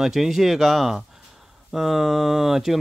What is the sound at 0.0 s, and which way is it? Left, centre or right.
Speech, centre.